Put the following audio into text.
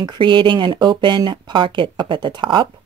And creating an open pocket up at the top.